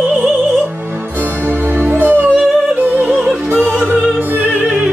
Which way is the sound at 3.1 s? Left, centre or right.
Right.